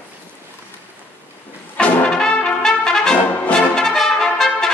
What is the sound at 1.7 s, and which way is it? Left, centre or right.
Brass instrument, centre.